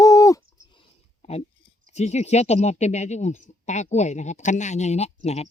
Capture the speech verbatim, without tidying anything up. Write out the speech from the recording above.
อัน สีเขียวๆตะหมอบเต็มแม่จุปลากล้วยนะครับคันหน้าใหญ่เนาะนะครับ